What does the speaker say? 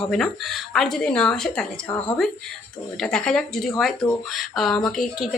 হবে না। আর যদি না আসে তাহলে যাওয়া হবে। তো এটা দেখা যাক, যদি হয় তো আমাকে কী।